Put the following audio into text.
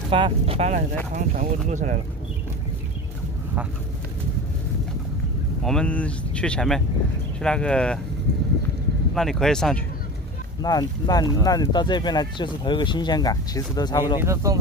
翻了，来汤全部露出来了。好，我们去前面，去那个，那里可以上去。那你到这边来就是头一个新鲜感，其实都差不多。